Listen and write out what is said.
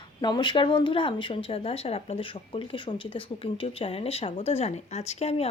নমস্কার বন্ধুরা, আমি সঞ্চিতা দাস আর আপনাদের সকলকে সঞ্চিতাস কুকিং টিউব চ্যানেলে স্বাগত জানাই। আজকে আমি